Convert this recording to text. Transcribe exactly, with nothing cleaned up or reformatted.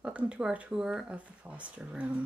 Welcome to our tour of the Foster Room.